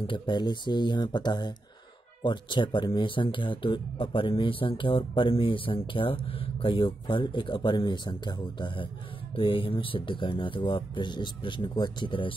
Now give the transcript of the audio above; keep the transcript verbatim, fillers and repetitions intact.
संख्या पहले से ही हमें पता है और छः परिमेय संख्या है, तो अपरिमेय संख्या और परिमेय संख्या का योगफल एक अपरिमेय संख्या होता है। तो यही हमें सिद्ध करना था। तो आप इस प्रश्न को अच्छी तरह से।